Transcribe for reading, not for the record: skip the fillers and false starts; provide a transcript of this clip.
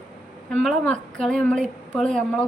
നമ്മളെ മക്കളെ നമ്മളെപ്പോഴും നമ്മളെ.